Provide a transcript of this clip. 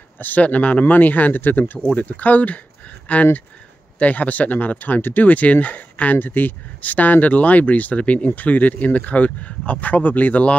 A certain amount of money handed to them to audit the code, and they have a certain amount of time to do it in, and the standard libraries that have been included in the code are probably the